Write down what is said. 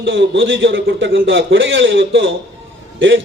ಒಂದು ಮೋದಿಜಿಯವರು ಕೊಡ್ತಕ್ಕಂಥ ಕೊಡುಗೆಗಳು ಇವತ್ತು ದೇಶ.